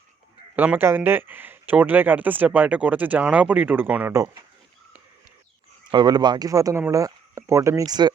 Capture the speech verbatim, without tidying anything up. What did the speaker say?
അപ്പോൾ നമുക്കതിന്റെ ചുവട്ടിലേക്ക് അടുത്ത സ്റ്റെപ്പായിട്ട് കുറച്ച് ചാണകപ്പൊടി ഇട്ട് കൊടുക്കുകയാണ് കേട്ടോ. അതുപോലെ ബാക്കി ഭാഗത്ത് നമ്മൾ പോട്ടി മിക്സ്.